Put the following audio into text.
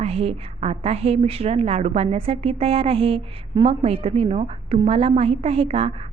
आहे. आता हे मिश्रण लाडू बांधण्यासाठी तयार आहे. मग मैत्रिणींनो, तुम्हाला माहीत आहे का?